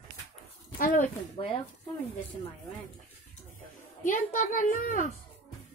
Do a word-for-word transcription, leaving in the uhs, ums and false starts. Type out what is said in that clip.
Ano ito? Well, naman dito si Myron. Yan, tara na.